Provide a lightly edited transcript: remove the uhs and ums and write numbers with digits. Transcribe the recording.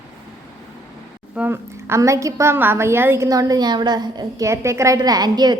അപ്പം അമ്മയ്ക്കിപ്പം വയ്യാതിരിക്കുന്നതുകൊണ്ട് ഞാൻ ഇവിടെ കെയർ ടേക്കറായിട്ടൊരു ആൻറ്റിയെ.